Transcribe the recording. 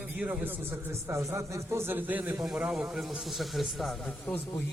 Віра в Ісуса Христа. Знаєте, ніхто за людей не помирав, окрім Ісуса Христа, ніхто з богів.